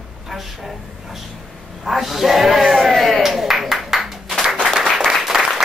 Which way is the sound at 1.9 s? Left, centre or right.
Centre.